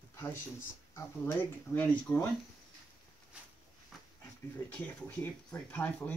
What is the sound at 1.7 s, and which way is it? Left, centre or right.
Speech, centre.